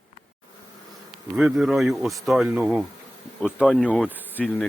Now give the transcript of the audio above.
Видираю останнього стільника.